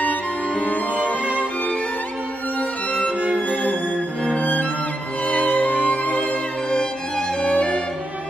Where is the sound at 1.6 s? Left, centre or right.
Left.